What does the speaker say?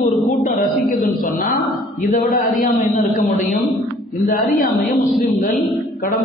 ஒரு கூட்டம் ரசிக்குதுன்னு சொன்னா இதை விட அறியாமை என்ன இருக்க முடியும்? இந்த அறியாமையை முஸ்லிம்கள் கடந்த